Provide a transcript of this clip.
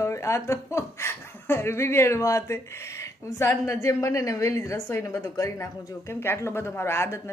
આ તો વિડીયો વાત. હું સાંજના જેમ બને ને વહેલી જ રસોઈને બધું કરી નાખું છું, કેમ કે આટલો બધો મારો આદત.